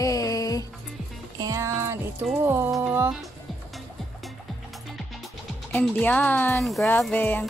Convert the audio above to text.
And ito. And yan, grabe. Ang